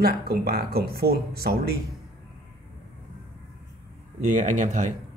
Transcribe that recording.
Lại cổng 3, cổng phone 6 ly như anh em thấy.